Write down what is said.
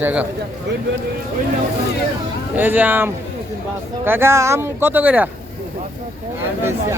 টাকা। এই যে আম, কাকা আম কত করে?